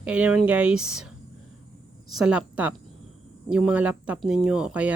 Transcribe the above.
Kaya naman guys, sa laptop, yung mga laptop ninyo o kaya.